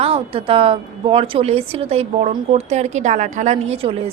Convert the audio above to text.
তা বর চলে এসেছিলো, তাই বরণ করতে আর কি ডালা ঠালা নিয়ে চলে।